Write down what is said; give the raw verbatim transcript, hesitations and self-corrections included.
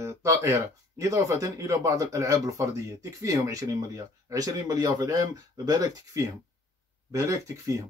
الطائرة، إضافة إلى بعض الألعاب الفردية. تكفيهم عشرين مليار، عشرين مليار في العام بالك تكفيهم، بالك تكفيهم.